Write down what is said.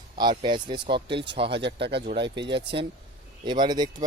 আর patchless cocktail 6000 টাকা জোড়ায় পেয়ে যাচ্ছেন। এবারে দেখতে।